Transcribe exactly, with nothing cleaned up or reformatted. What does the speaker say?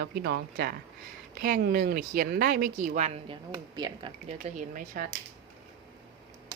พี่น้องจ้ะแท่งหนึ่งเนี่ยเขียนได้ไม่กี่วัน เดี๋ยวน้องอุ่นเปลี่ยนก่อน เดี๋ยวจะเห็นไม่ชัด